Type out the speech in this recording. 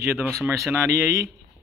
Dia da nossa marcenaria aí.